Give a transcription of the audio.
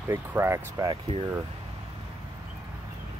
Big cracks back here.